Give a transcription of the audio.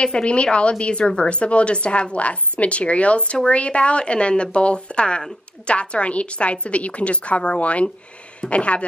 I said, we made all of these reversible just to have less materials to worry about, and then the both dots are on each side so that you can just cover one and have